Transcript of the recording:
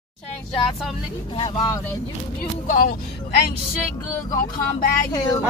Change job. Told him, nigga, you can have all that. You gon' ain't shit good gonna come back you.